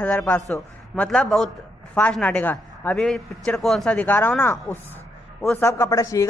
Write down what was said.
8500, मतलब बहुत फास्ट नाटेगा। अभी पिक्चर कौन सा दिखा रहा हूँ ना, वो सब कपड़ा सीएगा।